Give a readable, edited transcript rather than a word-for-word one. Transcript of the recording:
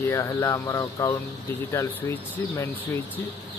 ଇଏ ହେଲା ଆମର count digital switch, main switch.